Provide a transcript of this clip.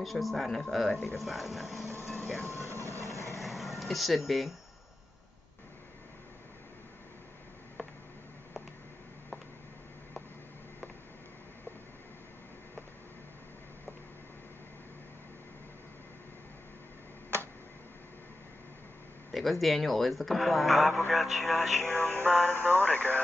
Make sure it's loud enough. Oh, I think it's loud enough. Yeah. It should be. There goes Daniel, always looking fly. 바보같이 아쉬움 많은 노래가.